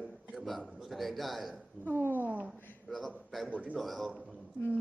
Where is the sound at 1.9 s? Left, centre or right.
Right.